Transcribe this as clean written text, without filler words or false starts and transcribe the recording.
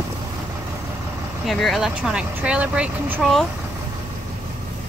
You have your electronic trailer brake control.